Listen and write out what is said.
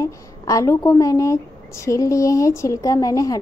आलू को मैंने छील लिए हैं, छिलका मैंने।